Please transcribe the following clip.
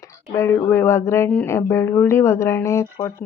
ಬೆಳ್ಳುಳ್ಳಿ ಒಗ್ಗರಣೆ ಕೊಟ್ಟು.